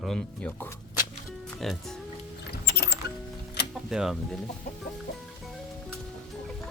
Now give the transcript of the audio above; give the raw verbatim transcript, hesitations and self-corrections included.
Sorun yok. Evet. Devam edelim.